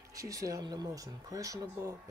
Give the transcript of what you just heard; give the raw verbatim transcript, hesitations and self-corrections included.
She said I'm the most impressionable.